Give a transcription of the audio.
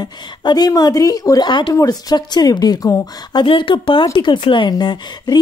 அதே மாதிரி ஒரு ஆட்டமோட ஸ்ட்ரக்சர் எப்படி இருக்கும், அதில் இருக்க பார்ட்டிகல்ஸ்லாம் என்ன,